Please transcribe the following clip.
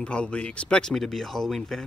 Probably expects me to be a Halloween fan.